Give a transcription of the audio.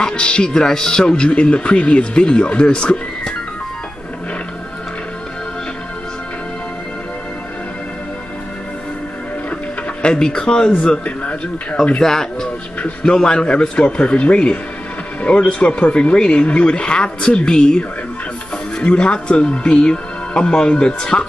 Sheet that I showed you in the previous video. And because of that, no line would ever score a perfect rating. In order to score a perfect rating, you would have to be among the top